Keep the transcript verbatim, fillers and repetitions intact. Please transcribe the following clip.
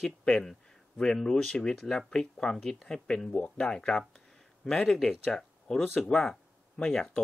คิดเป็น เรียนรู้ชีวิตและพลิกความคิดให้เป็นบวกได้ครับ แม้เด็กๆจะรู้สึกว่าไม่อยากโต